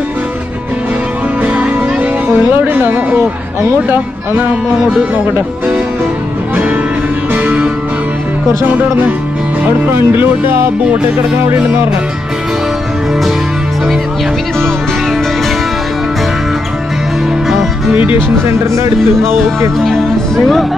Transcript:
ഓ, നിങ്ങളവിടെ ഉണ്ടോ? ഓ, അങ്ങോട്ടാ. എന്നാ നമ്മളങ്ങോട്ട് നോക്കട്ടെ. കുറച്ചങ്ങോട്ട് കിടന്നേ. അവിടെ ഫ്രണ്ടിലോട്ട് ആ ബോട്ടൊക്കെ കിടക്കണ അവിടെ ഉണ്ടെന്ന് പറഞ്ഞു. ആ മീഡിയേഷൻ സെന്ററിന്റെ അടുത്ത്. ആ ഓക്കെ. നിങ്ങൾ.